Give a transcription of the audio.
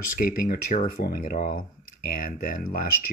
Scaping or terraforming at all. And then last